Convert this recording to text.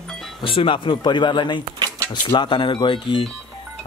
स्वयं आफ्नो परिवारलाई नै लात हानेर गएकी।